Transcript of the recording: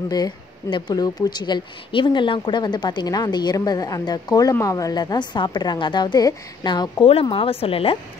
இந்த புழு பூச்சிகள் இவங்கெல்லாம் கூட வந்து பார்த்திங்கன்னா அந்த எறும்பை அந்த கோலமாவில் தான் சாப்பிட்றாங்க. அதாவது நான் கோல மாவை சொல்லலை.